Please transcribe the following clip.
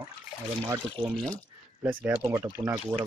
அதை மாட்டு கோமியம் ப்ளஸ் வேப்பங்கொட்டை புண்ணாக்கு ஊற.